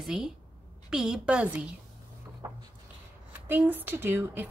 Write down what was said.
Be buzzy. Things to do if